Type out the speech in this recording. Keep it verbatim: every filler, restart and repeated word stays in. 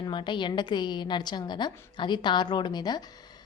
అనమాట. ఎండకి నడిచాం కదా, అది తార్ రోడ్ మీద.